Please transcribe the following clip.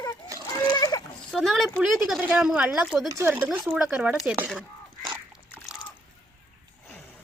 சொந்தங்களே, புளி ஊற்றி கத்திரிக்காய் நமக்கு நல்லா கொதிச்சு வரட்டுங்க. சூட கருவாடை சேர்த்துக்கிறோம்.